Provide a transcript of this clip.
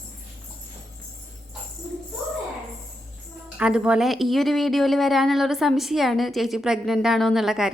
അതുപോലെ ഈ ഒരു വീഡിയോയിൽ വരാനുള്ളൊരു സംശയമാണ് ചേച്ചി പ്രഗ്നന്റ് ആണോ എന്നുള്ള കാര്യം.